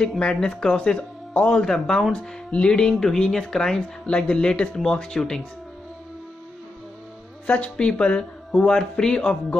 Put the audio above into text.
Madness crosses all the bounds, leading to heinous crimes like the latest mosque shootings. Such people who are free of